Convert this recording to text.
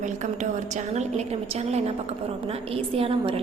Welcome to our channel. இன்றைக்கி நம்ம சேனலில் என்ன பார்க்க போகிறோம் அப்படின்னா, ஈஸியான முறையில்.